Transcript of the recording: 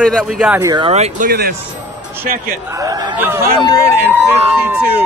That we got here, all right? Look at this. Check it. 152.